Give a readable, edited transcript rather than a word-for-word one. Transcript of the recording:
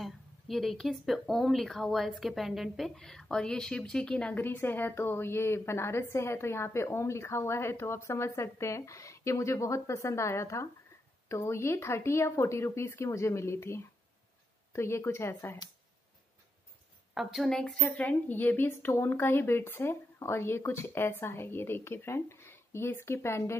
ये देखिए इस पे ओम लिखा हुआ है इसके पेंडेंट पे, और ये शिव जी की नगरी से है तो ये बनारस से है, तो यहाँ पे ओम लिखा हुआ है, तो आप समझ सकते हैं। ये मुझे बहुत पसंद आया था। तो ये 30 या 40 रुपीज़ की मुझे मिली थी। तो ये कुछ ऐसा है। अब जो नेक्स्ट है फ्रेंड, ये भी स्टोन का ही बिट्स है और ये कुछ ऐसा है। ये देखिए फ्रेंड, ये इसकी पेंडेंट।